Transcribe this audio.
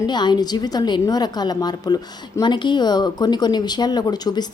ఆయన జీవితంలో ఎన్నో రకాల మార్పులు మనకి కొన్ని కొన్ని విషయాల్లో కూడా చూపిస్తూ.